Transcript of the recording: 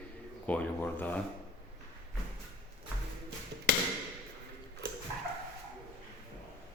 Qoyulub orada.